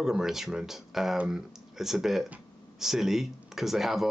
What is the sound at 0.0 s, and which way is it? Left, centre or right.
Speech, centre.